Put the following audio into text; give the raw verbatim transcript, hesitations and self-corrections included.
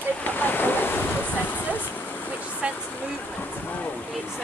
They've got like electrical sensors which sense movement. Okay, so.